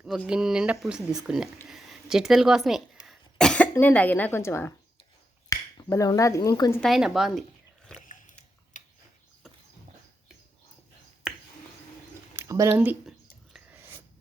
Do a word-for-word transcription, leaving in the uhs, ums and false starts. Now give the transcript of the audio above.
ఒక గిన్నె నిండా పులుసు తీసుకున్నా చెట్టు తల్లి కోసమే. నేను తాగినా కొంచెమా, భలే ఉండాది. నేను కొంచెం తాగినా బాగుంది, భలే ఉంది.